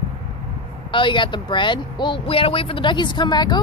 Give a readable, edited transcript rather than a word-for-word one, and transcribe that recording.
Oh, you got the bread? Well, we had to wait for the duckies to come back over.